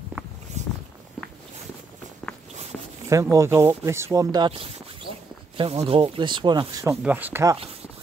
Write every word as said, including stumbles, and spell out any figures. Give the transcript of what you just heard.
I think we'll go up this one, Dad. I think we'll go up this one. I just want brass cat.